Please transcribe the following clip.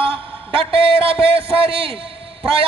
डटेर बेसरी।